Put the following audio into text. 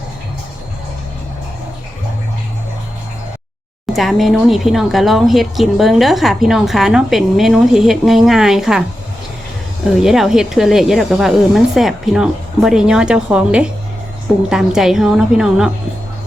จ้าเมนูนี้พี่น้องก็ลองเฮ็ดกินเบิ่งเด้อค่ะ พี่น้องคะเนาะเป็นเมนูที่เฮ็ดง่ายๆค่ะ ยายดาวเฮ็ดเทื่อเละยายดาวก็ว่ามันแซ่บพี่น้องบ่ได้ย่อเจ้าของเด้ ปรุงตามใจเฮาเนาะพี่น้องเนาะ